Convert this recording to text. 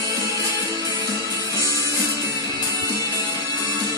(no speech)